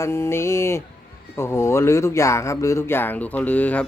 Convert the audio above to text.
นนี้ โอ้โหรื้อทุกอย่างครับรื้อทุกอย่างดูเขารื้อครับ